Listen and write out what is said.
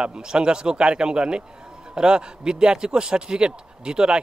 सङ्घर्षको कार्यक्रम गर्ने र विद्यार्थीको सर्टिफिकेट धितो राखेर।